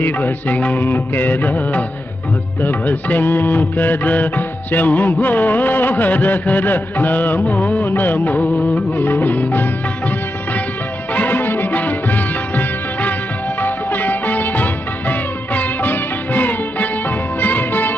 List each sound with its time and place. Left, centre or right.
0.0 s music: left
11.1 s music of bollywood: left
13.6 s music: left